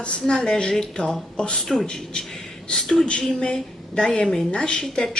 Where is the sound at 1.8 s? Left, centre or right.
Left.